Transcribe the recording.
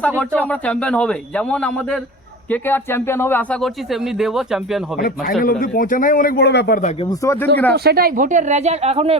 আশা করছি আমরা চ্যাম্পিয়ন হবে, যেমন আমাদের কেকেআর চ্যাম্পিয়ন হবে আশা করছি, তেমনি দেবও চ্যাম্পিয়ন হবে। মানে ফাইনাল অবধি পৌঁছানোই অনেক বড় ব্যাপার থাকে, বুঝতে পারছেন কিনা? তো সেটাই ভোটের রেজাল্ট এখন।